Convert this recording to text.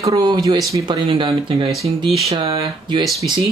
Micro USB pa rin yung gamit niya guys. Hindi siya USB-C.